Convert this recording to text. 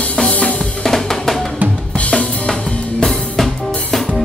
(no speech)